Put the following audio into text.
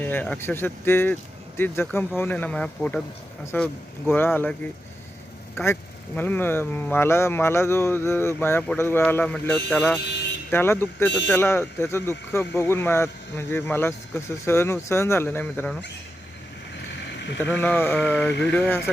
अक्षरशः ती जखम पाहून आहे ना, माझ्या पोटात असा गोळा आला की काय मला मला मला जो जो माझ्या पोटात गोळा आला म्हटल्यावर त्याला त्याला दुखते, तर त्याला त्याचं दुःख बघून म्हणजे मला कसं सहन सहन झालं नाही मित्रांनो. मित्रांनो, व्हिडिओ असा.